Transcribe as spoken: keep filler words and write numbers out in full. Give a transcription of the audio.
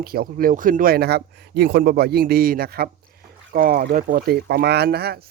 เขียวเร็วขึ้นด้วยนะครับ ยิ่งคนบ่อยๆยิ่งดีนะครับ ก็โดยปกติประมาณนะฮะ